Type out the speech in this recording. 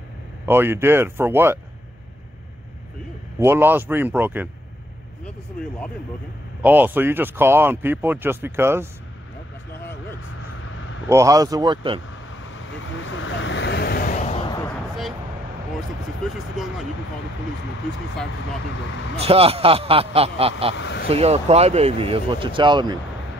Oh, you did? For what? For you. What law's being broken? There's nothing to be law being broken. Oh, so you just call on people just because? Nope, that's not how it works. Well, how does it work then? If there's some kind of disturbance, something unsafe, or something suspicious is going on, you can call the police, and the police can decide if the law being broken or not. So you're a crybaby, is what you're telling me.